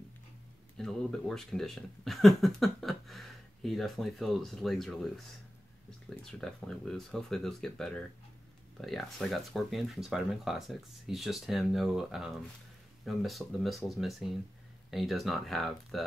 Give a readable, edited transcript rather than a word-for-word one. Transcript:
in a little bit worse condition. He definitely feels his legs are loose. His legs are definitely loose. Hopefully those get better. But yeah, so I got Scorpion from Spider-Man Classics. He's just him, no missile, the missile's missing, and he does not have the